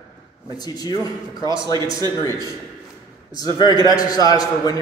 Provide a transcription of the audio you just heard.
I'm going to teach you the cross-legged sit and reach. This is a very good exercise for when